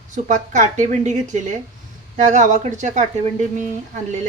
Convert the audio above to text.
सुपात काटेभेंडी घेतलेली आहे. त्या गावाकडच्या काटेभेंडी मी आणलेल्या.